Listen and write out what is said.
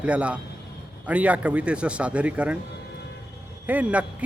आपल्याला आणि या कवितेचं सादरीकरण हे नक्की.